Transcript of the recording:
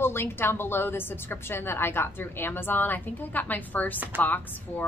We'll link down below the subscription that I got through Amazon. I think I got my first box for